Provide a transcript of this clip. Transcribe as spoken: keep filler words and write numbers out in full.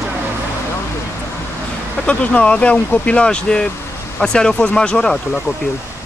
Dar totuși, nu, avea un copilaj de... Aseară a fost majoratul la copil.